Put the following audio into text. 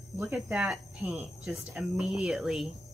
Look at that paint just immediately.